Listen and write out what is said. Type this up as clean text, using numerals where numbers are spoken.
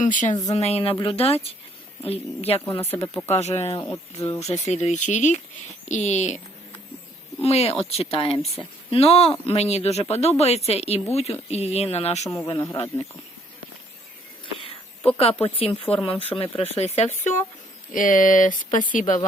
Ще за нею наблюдати, як вона себе покаже от вже слідуючий рік. І ми отчитаємося. Но мені дуже подобається і будь її на нашому винограднику. Поки по цим формам, що ми пройшлися, все. Спасибо вам.